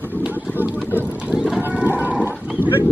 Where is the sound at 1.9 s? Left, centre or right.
Right.